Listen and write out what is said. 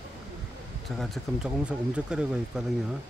제가 지금 조금씩 움직거리고 있거든요.